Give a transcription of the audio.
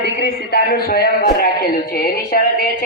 દીકરી સીતાનું સ્વયંવર રાખેલું છે. એની શરત એ છે.